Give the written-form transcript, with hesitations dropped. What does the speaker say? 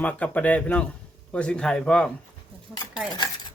มักกับปลาแดกพี่น้องว่าสิงไข่พร้อม ใกล้